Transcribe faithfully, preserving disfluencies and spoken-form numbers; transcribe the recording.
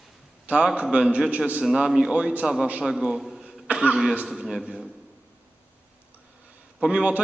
Tak będziecie synami Ojca waszego, który jest w niebie. Pomimo